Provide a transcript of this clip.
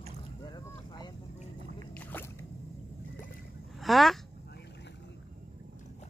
Ha?